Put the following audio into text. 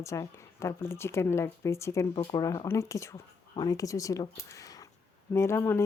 যায়। তারপরে chicken leg piece, chicken pakora, অনেক কিছু অনেক কিছু ছিল। মেলা মানে।